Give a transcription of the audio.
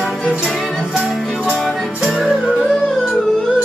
You beat it like you wanted to.